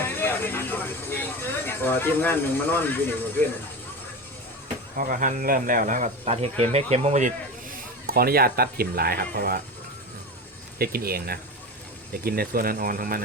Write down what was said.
เพราะว่าทีมงานหนึ่งมานอนอยู่นี่เมื่อคืน เขาก็หั่นเริ่มแล้วแล้วก็ตัดเห็ดเข็มเห็ดเข็มผมก็จะ ขออนุญาตตัดถิ่มหลายครับเพราะว่า เฮ็ดกินเองนะ จะกินในส่วนอ่อนๆของมัน